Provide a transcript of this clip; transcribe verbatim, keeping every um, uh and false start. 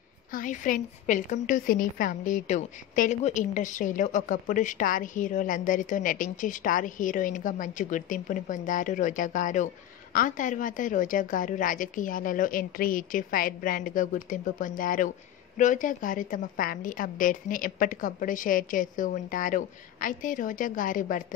Hi friends, welcome to Cine Family two. Telugu ఇండస్ట్రీలో ఒకప్పుడు star హీరోలందరితో నటించి స్టార్ హీరోయిన్గా మంచి గుర్తింపును పొందారు రోజా గారు. ఆ తర్వాత రోజా గారు రాజకీయాలలో ఎంట్రీ ఇచ్చి ఫైర్ బ్రాండ్గా గుర్తింపు పొందారు. రోజా గారు తమ ఫ్యామిలీ అప్డేట్స్ని ఎప్పటికప్పుడు షేర్ చేస్తూ ఉంటారు. అయితే రోజా గారి భర్త